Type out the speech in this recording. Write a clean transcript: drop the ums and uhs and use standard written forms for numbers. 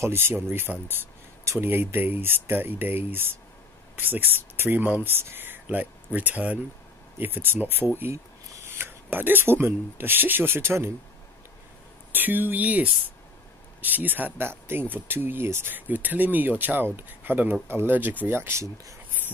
Policy on refunds. 28 days, 30 days, 6, 3 months, like return if it's not faulty. But this woman, the shit she was returning, 2 years. She's had that thing for 2 years. You're telling me your child had an allergic reaction.